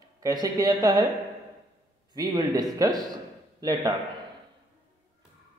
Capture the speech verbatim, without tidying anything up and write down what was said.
कैसे किया जाता है, we will discuss later.